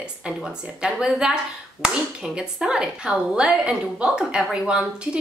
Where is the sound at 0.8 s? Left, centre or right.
Centre.